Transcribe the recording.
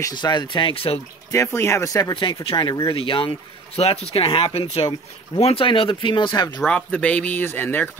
Inside of the tank, so definitely have a separate tank for trying to rear the young. So that's what's going to happen. So once I know the females have dropped the babies and they're